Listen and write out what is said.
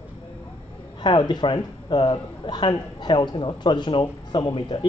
How different handheld, traditional thermometer.